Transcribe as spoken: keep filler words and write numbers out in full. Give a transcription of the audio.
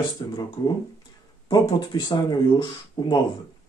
Roku, po podpisaniu już umowy.